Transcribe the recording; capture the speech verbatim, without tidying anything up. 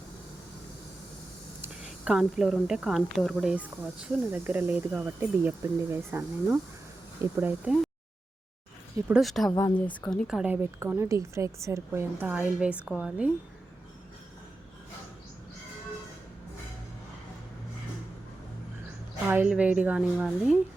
Cornflour ఉంటే cornflour కూడా వేసుకోవచ్చు. నా దగ్గర లేదు కాబట్టి బియ్యపిండి వేసాను నేను. ఇప్పుడైతే ఇప్పుడు స్టవ్ ఆన్ చేసుకొని కడాయి పెట్టుకొని డీప్ ఫ్రైకి సరిపోయేంత ఆయిల్ వేసుకోవాలి. ఆయిల్ వేడి కానివ్వాలి.